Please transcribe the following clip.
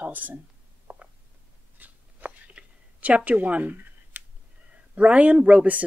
Paulson. Chapter 1. Brian Robison's